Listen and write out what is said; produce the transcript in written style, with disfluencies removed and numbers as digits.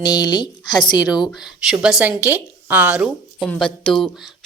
ನೀಲಿ, ಹಸಿರು. ಶುಭ ಸಂಖ್ಯೆ 6, 9.